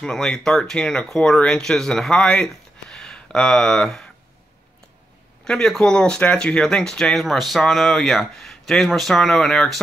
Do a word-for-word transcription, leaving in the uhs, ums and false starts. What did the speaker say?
Approximately thirteen and a quarter inches in height. Uh, gonna be a cool little statue here. I think it's James Marsano. Yeah, James Marsano and Eric.